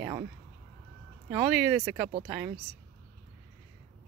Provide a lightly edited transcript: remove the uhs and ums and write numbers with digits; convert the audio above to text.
Down. And I'll do this a couple times.